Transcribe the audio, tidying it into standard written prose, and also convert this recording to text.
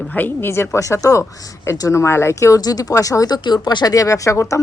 ভাই, নিজের পয়সা তো, এর জন্য মায়া লাগে। কেউ যদি পয়সা হইতো, কেউর পয়সা দিয়ে ব্যবসা করতাম।